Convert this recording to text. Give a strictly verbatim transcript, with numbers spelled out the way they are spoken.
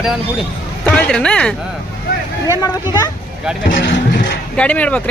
ತೊಳೆದ್ರನ? ಏನು ಮಾಡ್ಬೇಕೀಗ? ಗಾಡಿ ಮೇಲೆ ಇಡ್ಬೇಕ್ರಿ.